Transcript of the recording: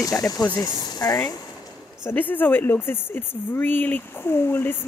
That they possess. All right, so this is how it looks. It's really cool this